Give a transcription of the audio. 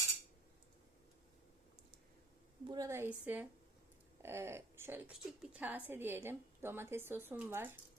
Burada ise şöyle küçük bir kase diyelim. Domates sosum var.